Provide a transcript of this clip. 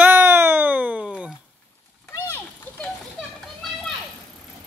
Go!